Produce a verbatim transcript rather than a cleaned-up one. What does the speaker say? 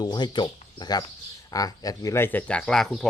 ดูให้จบนะครับอ่ะแอดวิไลจะจากลาคุณพ่อ